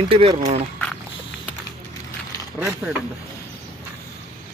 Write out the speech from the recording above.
Interior ನೋಡೋಣ rare ಸೈಡಿಂದ.